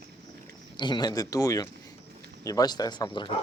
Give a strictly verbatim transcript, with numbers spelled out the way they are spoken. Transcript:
І медитую. І бачите, я сам трохи.